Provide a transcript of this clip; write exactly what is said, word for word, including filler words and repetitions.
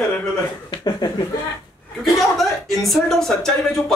क्योंकि क्या होता है, इंसल्ट और सच्चाई में जो।